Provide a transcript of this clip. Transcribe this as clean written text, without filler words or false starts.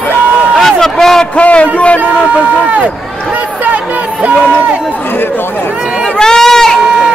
That's a bad call. You ain't in position. You ain't in position. To the right.